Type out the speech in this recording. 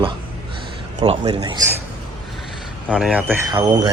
കൊള്ളാം, very nice. ആണ് ഇതിനകത്തെ അകവും.